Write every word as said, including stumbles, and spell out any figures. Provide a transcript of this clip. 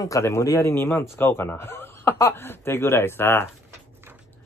なんかで無理やりにまん使おうかな。ってぐらいさ。